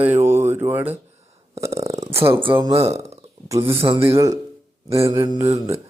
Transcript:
ഒരുപാട് സർക്കാരിന് പ്രതിസന്ധികൾ നേരിടേണ്ടതുണ്ട്.